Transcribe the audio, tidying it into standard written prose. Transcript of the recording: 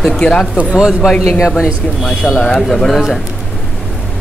तो किराक तो first bite लेंगे अपन इसकी। माशाल्लाह रैप ज़बरदस्त है।